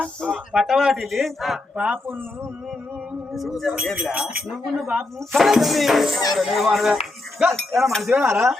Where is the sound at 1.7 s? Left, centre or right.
Right.